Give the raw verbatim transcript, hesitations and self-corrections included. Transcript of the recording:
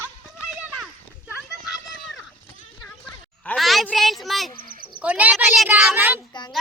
Hi friends, మా కొండపల్లి గ్రామం.